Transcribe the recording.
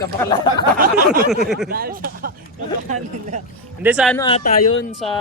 Dahil sa kabahan nila. Hindi, sa ano ata yun, sa